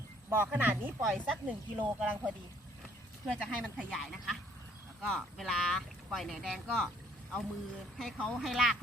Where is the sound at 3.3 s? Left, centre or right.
Centre.